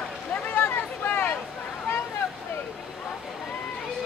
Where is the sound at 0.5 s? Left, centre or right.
Left.